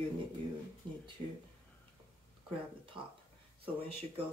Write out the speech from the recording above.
You need to grab the top. So when she goes.